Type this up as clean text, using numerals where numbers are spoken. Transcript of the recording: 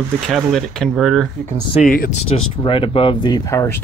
The catalytic converter, you can see it's just right above the power